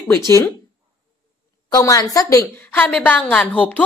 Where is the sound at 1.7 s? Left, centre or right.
Left.